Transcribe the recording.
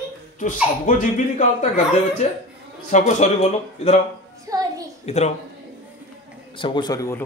तू सबको जीभ भी निकालता है गधे बच्चे। सबको सॉरी बोलो, इधर आओ। सॉरी। इधर आओ, सबको सॉरी बोलो।